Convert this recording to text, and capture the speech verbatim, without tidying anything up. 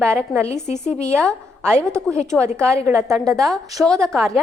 ಬ್ಯಾರಕ್ನಲ್ಲಿ ಸಿಸಿಬಿಯ ಐವತ್ತಕ್ಕೂ ಹೆಚ್ಚು ಅಧಿಕಾರಿಗಳ ತಂಡದ ಶೋಧ ಕಾರ್ಯ.